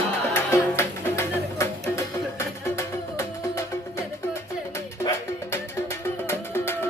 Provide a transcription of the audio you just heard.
చెట్లను నరకొద్దని వినవు, ఎదకొచ్చే నీ.